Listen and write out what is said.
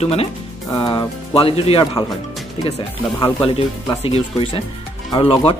মানে কোৱালিটিটো ইয়াৰ ভাল হয়, ঠিক আছে, এটা ভাল কোৱালিটিৰ প্লাষ্টিক ইউজ কৰিছে। আৰু লগত।